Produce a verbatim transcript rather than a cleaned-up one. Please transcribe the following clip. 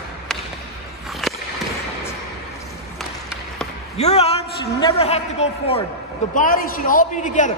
Your arm should never have to go forward. The body should all be together.